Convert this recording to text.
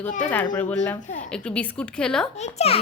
করতে তারপরে বললাম একটু বিস্কুট খেলো।